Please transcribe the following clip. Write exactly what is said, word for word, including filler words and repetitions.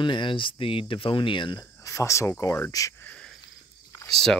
As the Devonian Fossil Gorge. So.